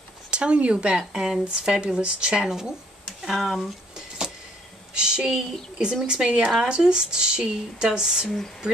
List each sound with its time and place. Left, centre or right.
0.3 s speech: right
0.9 s speech: centre
3.2 s speech: centre
4.9 s a woman's voice: right